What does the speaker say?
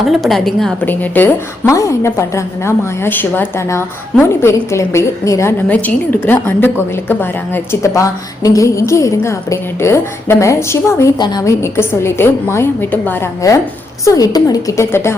கவலைப்படாதீங்க அப்படின்னுட்டு மாயா என்ன பண்றாங்கன்னா, மாயா, சிவா, தனா 3 பேரும் கிளம்பி நேரா நம்ம சீனு இருக்கிற அந்த கோவிலுக்கு வராங்க. சித்தப்பா நீங்க இங்கே இருங்க அப்படின்னுட்டு நம்ம சிவாவையும் தனாவையும் நிற்க சொல்லிட்டு மாயா மட்டும் வராங்க. ஸோ 8 மணி கிட்டத்தட்ட.